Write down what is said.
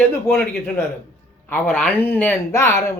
Phone அடிக்க சொன்னார். அவர் அண்ணன் தான்.